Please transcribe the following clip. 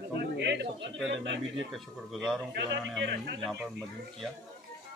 सबसे पहले मैं मीडिया का शुक्रगुजार हूँ कि उन्होंने हमें यहाँ पर मदद किया।